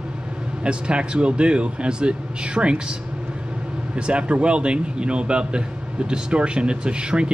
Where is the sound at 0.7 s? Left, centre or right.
Right.